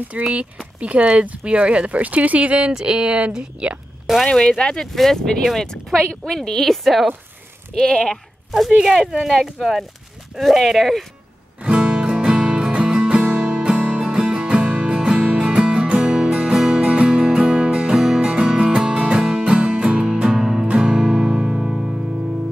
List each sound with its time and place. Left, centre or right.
0.1 s speech: right
2.7 s speech: centre
4.3 s speech: left
4.9 s speech: centre
6.7 s speech: centre
7.7 s speech: centre
8.5 s speech: centre
9.0 s speech: centre
9.3 s speech: centre
11.6 s music: right